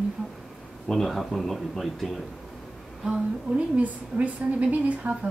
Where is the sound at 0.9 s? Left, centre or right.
Centre.